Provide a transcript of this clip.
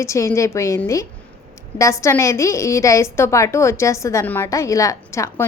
Change అయిపోయింది. Dust అనేది ఈ రైస్తో పాటు వచ్చేస్తుంది అనమాట. ఇలా.